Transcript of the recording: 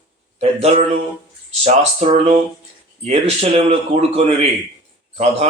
పెద్దలను శాస్త్రులను యెరూషలేములో కూడుకొనిరి. ప్రధాన.